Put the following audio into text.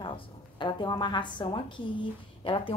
Calça. Ela tem uma amarração aqui, ela tem